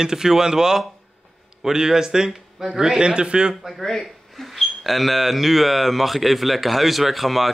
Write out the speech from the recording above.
Interview went well. What do you guys think? Good interview. Went great. En nu mag ik even lekker huiswerk gaan maken.